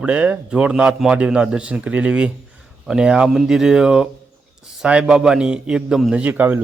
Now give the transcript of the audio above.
આપણે જોડનાથ મહાદેવના દર્શન કરી લેવી અને આ મંદિર સાંઈબાબાની એકદમ નજીક આવેલું.